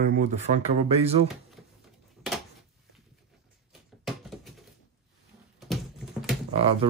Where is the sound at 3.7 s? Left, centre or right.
Centre.